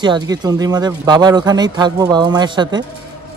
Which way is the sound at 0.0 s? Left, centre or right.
Centre.